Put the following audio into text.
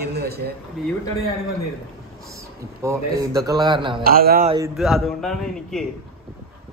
പക്ഷേ ലീവ് ഇട്ടാണ് ഞാനും വന്നിരുന്നു. ഇപ്പൊ ഇതൊക്കെ ഉള്ള കാരണമാണ്. അതാ ഇത്, അതുകൊണ്ടാണ് എനിക്ക്.